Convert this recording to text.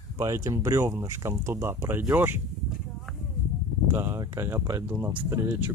По этим бревнышкам туда пройдешь? Так, а я пойду навстречу.